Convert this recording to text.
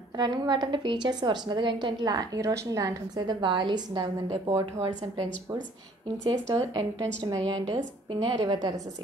Running വാട്ടറിന്റെ features കുറച്ചുണ്ട്. അത് കഴിഞ്ഞിട്ട് അതിന്റെ erosion land forms, അതായത് വാലീസ് ഉണ്ടാകുന്നുണ്ട്, pot holes and plunge pools, incised or entrenched meanders, പിന്നെ റിവർ ടെറസസ്.